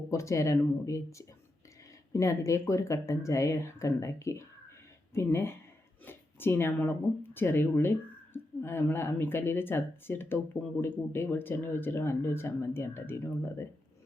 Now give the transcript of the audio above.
കുറച്ച് നേരം മൂടി വെച്ച്. പിന്നെ അതിലേക്കൊരു കട്ടൻ ചായ ഒക്കെ ഉണ്ടാക്കി. പിന്നെ ചീനാമുളകും ചെറിയ ഉള്ളി നമ്മൾ അമ്മിക്കല്ലിൽ ചതച്ചെടുത്ത ഉപ്പും കൂടി കൂട്ടി വെളിച്ചെണ്ണ ഒഴിച്ചിട്ട് നല്ലൊരു ചമ്മന്തിയാണ് അതിനുള്ളത്.